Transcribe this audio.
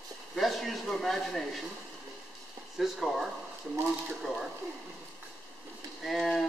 Best use of imagination. It's this car. It's a monster car. And